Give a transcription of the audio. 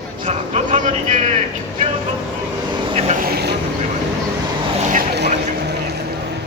자, 그렇다면 이게 김재현 선수의 발표가 말이죠. 이게 조금 아쉬운 부분이 있습니다.